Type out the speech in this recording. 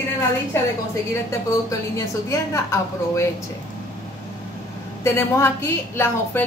Tiene la dicha de conseguir este producto en línea en su tienda, aproveche. Tenemos aquí las ofertas.